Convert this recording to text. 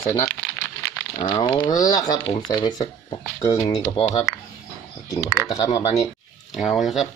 ใส่นัก เอาละครับ ผมใส่ไปสักเกิ่งนี่ก็พอครับ กิ๋นบ่เผ็ดนะครับ มาบ้านนี้ เอาละครับ